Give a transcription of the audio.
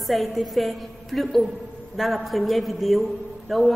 Ça a été fait plus haut dans la première vidéo, là où